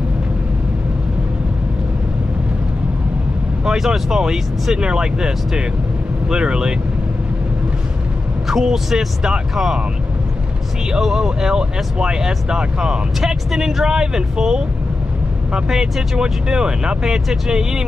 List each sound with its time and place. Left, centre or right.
3.6 s speech: centre
8.5 s speech: centre
11.0 s speech: centre
15.7 s speech: centre